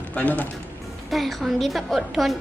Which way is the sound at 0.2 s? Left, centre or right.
Left.